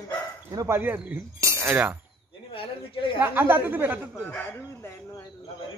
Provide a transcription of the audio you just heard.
இன்னும் பதியாது. அந்த அத்தத்து பேர், அத்தத்து பேர்.